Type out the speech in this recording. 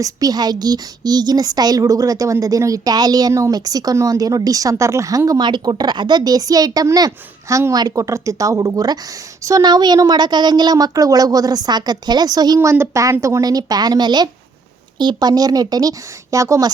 Crispy ಆಗಿ ಈಗಿನ style ಹುಡುಗ್ರಗತೆ ಒಂದು ಅದೇನೋ ಇಟ್ಯಾಲಿಯನ್ನು ಮೆಕ್ಸಿಕನ್ನು ಒಂದೇನೋ ಡಿಶ್ ಅಂತಾರಲ್ಲ, ಹಂಗೆ ಮಾಡಿ ಕೊಟ್ರೆ ಅದೇ ದೇಸಿ ಐಟಮ್ನ ಹಂಗೆ ಮಾಡಿ ಕೊಟ್ರೆ ತಿಂತಾವೆ ಹುಡುಗರು. ಸೊ ನಾವು ಏನೂ ಮಾಡೋಕ್ಕಾಗಂಗಿಲ್ಲ, ಮಕ್ಳು ಒಳಗೆ ಹೋದ್ರೆ ಸಾಕಂತ ಹೇಳಿ. ಸೊ ಹಿಂಗೆ ಒಂದು ಪ್ಯಾನ್ ತೊಗೊಂಡೇನಿ, ಪ್ಯಾನ್ ಮೇಲೆ ಈ ಪನ್ನೀರ್ನ ಇಟ್ಟೇನಿ. ಯಾಕೋ.